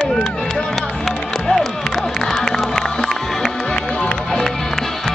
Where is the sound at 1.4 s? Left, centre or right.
Centre.